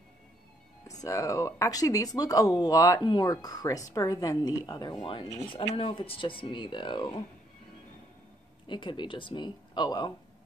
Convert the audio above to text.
So actually these look a lot more crisper than the other ones. I don't know if it's just me though. It could be just me. Oh well.